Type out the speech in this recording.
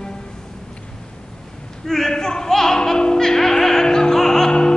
Le formava pietra.